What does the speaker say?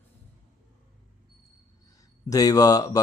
ദൈവ.